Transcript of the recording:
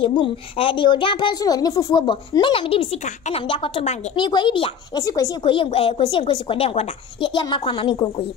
Yɛbum deɛ odwan pɛ nso na ɔde ne fufuo bɔ. Me na mede me sika ɛna mede akɔto bank. Meekɔyi bi a yɛsi kwasi kɔyi, kwasi nkosi kɔdɛ nkɔda. Yɛmma kwan ma me nkɔnkɔyi.